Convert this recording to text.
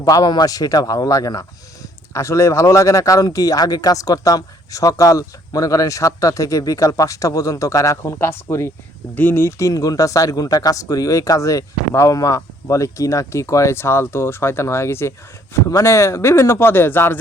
বাবা মার সেটা ভালো লাগে না। আসলে ভালো লাগে না, কারণ কি, আগে কাজ করতাম সকাল মনে করেন 7টা থেকে বিকাল 5টা পর্যন্ত, আর এখন কাজ করি দিনই 3 ঘন্টা 4 ঘন্টা কাজ করি। ওই কাজে বাবা মা বলে কি না কি করে, ছাল তো শয়তান হয়ে গেছে, মানে বিভিন্ন পদে যার।